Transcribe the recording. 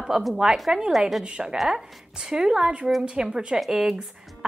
Of white granulated sugar, 2 large room temperature eggs,